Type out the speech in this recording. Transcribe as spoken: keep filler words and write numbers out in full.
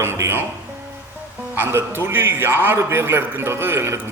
முடியும். அந்த தொழில் யார் பேரில் இருக்குன்றது எங்களுக்கு.